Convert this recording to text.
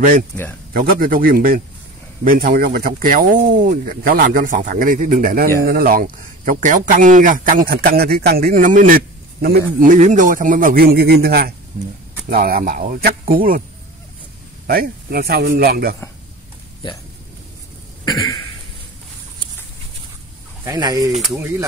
Bên. Dạ. Cháu gấp cho cháu ghim bên. Bên xong rồi cháu kéo, cháu làm cho nó phẳng phẳng cái đây chứ đừng để nó lòn. Cháu kéo căng ra, căng thật căng ra thì căng tí nó mới nịt, nó mới bím vô, xong mới vào ghim cái ghim thứ hai. Là đảm bảo chắc cú luôn. Đấy, làm sao nó lòn được. Dạ. Cái này chú nghĩ là.